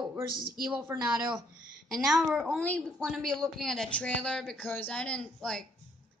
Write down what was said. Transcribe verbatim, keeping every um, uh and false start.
Versus Evil Fernando. And now we're only going to be looking at a trailer because I didn't like.